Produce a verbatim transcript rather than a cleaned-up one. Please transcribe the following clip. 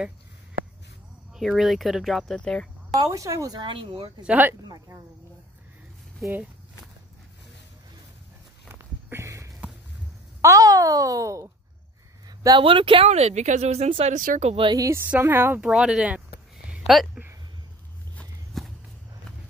He really could have dropped it there. I wish I was around more because I could be my cameraman more. Yeah. Oh! That would have counted because it was inside a circle, but he somehow brought it in. But.